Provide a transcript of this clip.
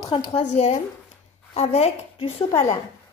Un troisième avec du sopalin.